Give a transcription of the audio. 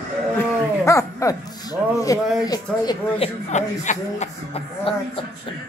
Oh, long legs, tight bosom, nice tits.